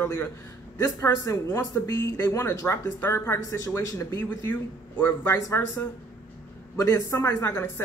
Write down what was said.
Earlier, this person wants to be, they want to drop this third party situation to be with you, or vice versa. But then somebody's not going to accept.